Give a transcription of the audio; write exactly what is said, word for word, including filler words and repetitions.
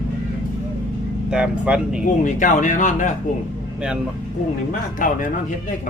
ตามฝันนี่ กุ้งนี่เก้าแน่นอนเด้อกุ้ง แม่นบ่ กุ้งนี่มาเก้าแน่นอนเฮ็ดได้.